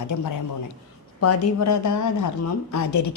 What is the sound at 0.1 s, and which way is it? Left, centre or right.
Speech, left.